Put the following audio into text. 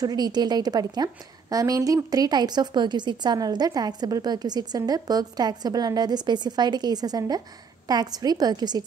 Detailed ആയിട്ട് പഠിക്കാം. Mainly three types of perquisites ആണുള്ളത്. ടാക്സബിൾ പെർക്യൂസിറ്റ്സ് ഉണ്ട്, perks taxable under the specified cases ഉണ്ട്, ടാക്സ് ഫ്രീ പെർക്യൂസിറ്റ്സ്.